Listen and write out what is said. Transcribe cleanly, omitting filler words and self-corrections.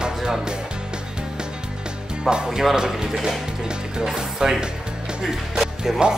感じなんで、まあお暇な時にぜひ見ていってください。で、ま